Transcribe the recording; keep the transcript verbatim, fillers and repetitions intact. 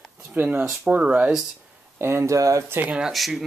It's been uh, sporterized, and uh, I've taken it out shooting.